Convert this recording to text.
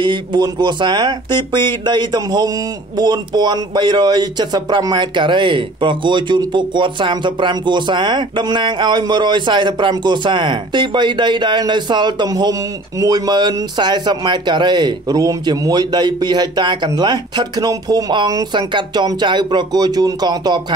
4គ្រួសារ។ ទី2 ដីទំហំ4375ម៉ែត្រការ៉េ ប្រគល់ជូនពួកគាត់35គ្រួសារ តំណាងឲ្យ145គ្រួសារ។ ទី3 ដីដែលនៅសល់ទំហំ10040ម៉ែត្រការ៉េ រួមជាមួយដី2ហិកតាកន្លះ ស្ថិតក្នុងភូមិអង្គ សង្កាត់ចោមចៅ ប្រគល់ជូនកងទ័ព។